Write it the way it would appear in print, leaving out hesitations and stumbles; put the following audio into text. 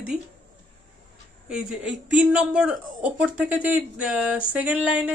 দিই। এই যে এই 3 নম্বর ওপর থেকে যে সেকেন্ড লাইনে।